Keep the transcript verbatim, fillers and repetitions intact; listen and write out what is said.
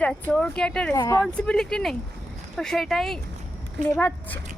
যাচ্ছে, ওর কি একটা রেসপন্সিবিলিটি নেই? তো সেটাই নেভাচ্ছে।